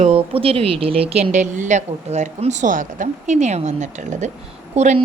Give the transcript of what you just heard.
പുതിയൊരു വീഡിയോയിലേക്ക് എന്റെ എല്ലാ കൂട്ടുകാർക്കും സ്വാഗതം. ഇന്ന് ഞാൻ വന്നിട്ടുള്ളത് കുറഞ്ഞ